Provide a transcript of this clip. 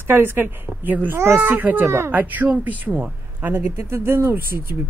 Искали, искали. Я говорю, спроси хотя бы, о чем письмо? Она говорит, это Денульси тебе.